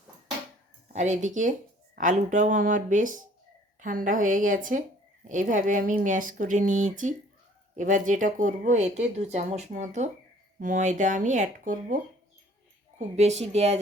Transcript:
আর এদিকে আলুটাও আমার বেশ ঠান্ডা হয়ে গেছে। এইভাবে আমি ম্যাশ করে নিয়েছি। এবার যেটা করব, এতে 2 চামচ মতো ময়দা আমি অ্যাড করব। খুব বেশি দেয়া।